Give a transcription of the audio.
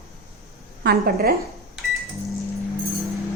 On பண்ணுறேன்.